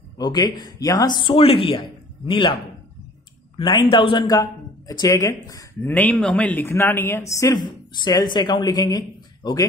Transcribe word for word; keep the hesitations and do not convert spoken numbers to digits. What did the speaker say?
Okay, यहां sold किया है नीला को, नाइन थाउजेंड का चेक है, नेम हमें लिखना नहीं है, सिर्फ सेल्स अकाउंट लिखेंगे। ओके।